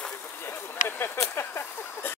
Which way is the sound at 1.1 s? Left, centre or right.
Left.